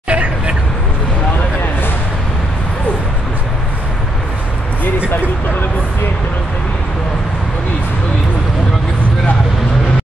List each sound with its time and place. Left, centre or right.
0.1 s hubbub: right